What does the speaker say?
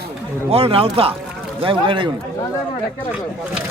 বড় ঢালতা যাই হোক।